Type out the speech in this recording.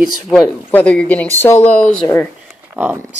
Whether you're getting solos or